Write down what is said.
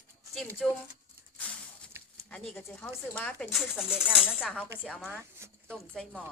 จิ้มจุ่ม อันนี้ก็จะเฮาซื้อมาเป็นชุดสำเร็จแล้วนะจ๊ะเฮาก็สิเอามาต้มใส่หม้อ